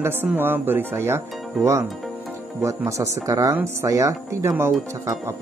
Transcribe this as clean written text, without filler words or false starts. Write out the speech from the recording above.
Anda semua beri saya ruang. Buat masa sekarang saya tidak mau cakap apa.